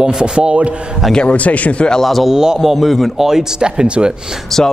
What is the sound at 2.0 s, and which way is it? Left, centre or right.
Speech, centre.